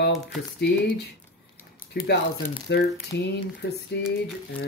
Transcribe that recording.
Prestige, 2013 Prestige,